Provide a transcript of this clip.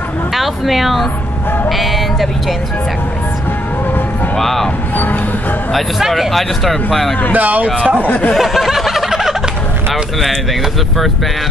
Alpha Males, and WJ and the Sweet Sacrifice. Wow. I just started playing like a week ago. No, tell 'em. I wasn't anything. This is the first band.